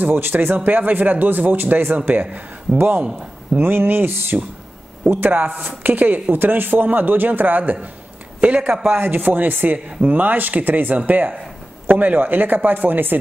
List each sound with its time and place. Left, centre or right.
0.0 s a man's voice: right
3.5 s a man's voice: right
5.9 s a man's voice: right